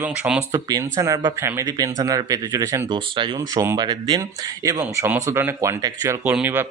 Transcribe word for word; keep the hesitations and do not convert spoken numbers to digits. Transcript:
এবং সমস্ত পেনশনার বা ফ্যামিলি পেনশনার পেতে চলেছেন দোসরা জুন সোমবারের দিন এবং সমস্ত ধরনের কন্ট্রাকচুয়াল কর্মী বা।